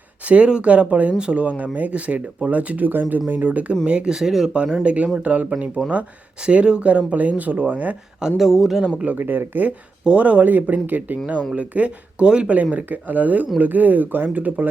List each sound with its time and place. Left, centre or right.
0.3 s speech: right
3.8 s speech: centre
4.5 s speech: right
8.4 s speech: centre
9.1 s speech: right
10.0 s speech: right
12.7 s speech: right